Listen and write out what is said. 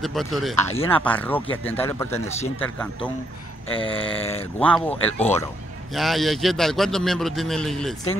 Pastoreo? Ahí en la parroquia Tendales, perteneciente al cantón El Guabo, El Oro. Ya, ¿y qué tal? ¿Cuántos miembros tiene la iglesia?